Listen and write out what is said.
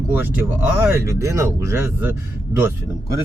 Коштів, а людина вже з досвідом.